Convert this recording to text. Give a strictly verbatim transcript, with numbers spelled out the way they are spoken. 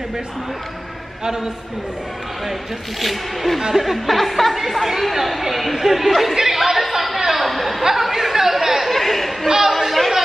Breast milk out of a spoon, like just in case. Out of in case. She's getting all this on film. I hope you know that. Oh,